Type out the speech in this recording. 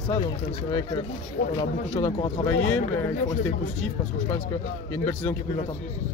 Ça, donc c'est vrai qu'on a beaucoup de choses encore à travailler, mais il faut rester positif parce que je pense qu'il y a une belle saison qui nous attend.